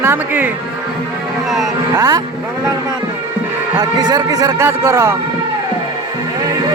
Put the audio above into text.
নাম কি? হ্যাঁ, কিসের কিসের কাজ করো?